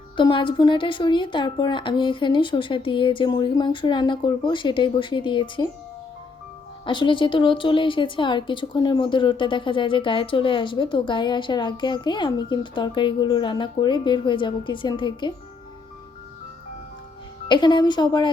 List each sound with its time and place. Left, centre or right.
0.2 s a woman's voice: left
6.8 s a woman's voice: centre
17.5 s a woman's voice: centre